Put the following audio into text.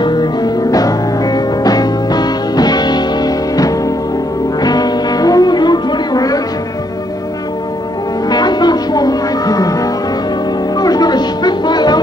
Oh, you dirty rat. I thought you were my girl. I was going to spit my